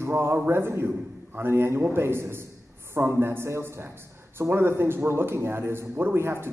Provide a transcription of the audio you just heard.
Draw revenue on an annual basis from that sales tax. So one of the things we're looking at is what do we have to